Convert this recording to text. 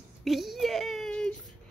Yes.